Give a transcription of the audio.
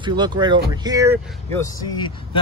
If you look right over here, you'll see